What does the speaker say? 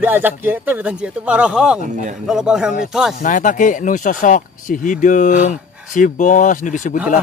Diajak kieu teh betan kieu teh barohong. Kalau bawa mitos. Nah, eta Ki nu sosok si Hideung, si Bos nu disebut.